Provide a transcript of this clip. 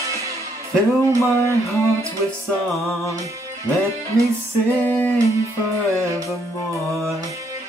Fill my heart with song, let me sing forevermore.